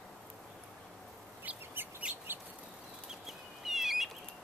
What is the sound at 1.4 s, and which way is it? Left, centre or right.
Chicken, right.